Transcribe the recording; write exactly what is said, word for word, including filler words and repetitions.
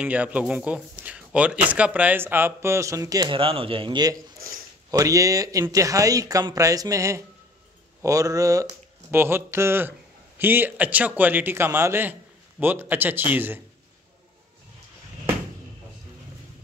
आप लोगों को। और इसका प्राइस आप सुन के हैरान हो जाएंगे। और ये इंतहाई कम प्राइस में है और बहुत ही अच्छा क्वालिटी का माल है, बहुत अच्छा चीज़ है।